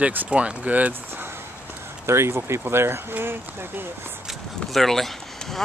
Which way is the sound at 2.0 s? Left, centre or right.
Right.